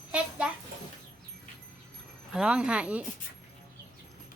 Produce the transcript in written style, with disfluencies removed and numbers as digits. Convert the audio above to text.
เฮ็ดจ้ะ ระวังหาย.